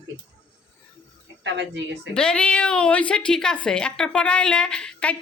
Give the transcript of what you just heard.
একটা বাজে গেছে। দেরি হয়েছে ঠিক আছে, একটার পর আইলে।